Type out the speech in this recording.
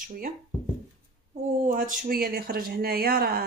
شوية، وهاد شوية اللي خرج هنايا راه.